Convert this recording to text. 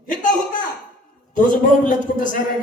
हिता होता. तोच बोंबलत कुठं सारा.